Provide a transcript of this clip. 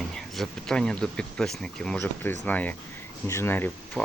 Запитання до підписників, може, хтось знає інженерів.